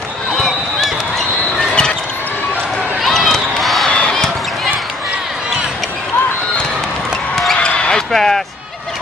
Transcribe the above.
Nice pass.